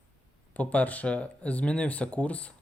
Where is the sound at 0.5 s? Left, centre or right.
Left.